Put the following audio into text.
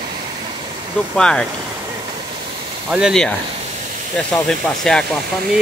Do parque. Olha ali, ó. O pessoal vem passear com a família.